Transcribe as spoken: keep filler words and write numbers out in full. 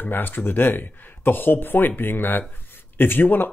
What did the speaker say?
Master the Day. The whole point being that if you want to